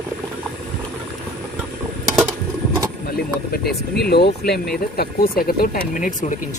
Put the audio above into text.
మళ్ళీ మూత పెట్టేసుకుని లో ఫ్లేమ్ మీద తక్కువ సెగతో 10 మినిట్స్ ఉడికించు.